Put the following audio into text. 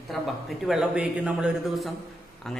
എത്ര ബക്കറ്റ് വെള്ളം ഉപയോഗിക്കും നമ്മളൊരു ദിവസം? അങ്ങനെ.